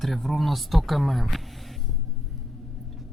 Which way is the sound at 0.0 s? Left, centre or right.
Centre.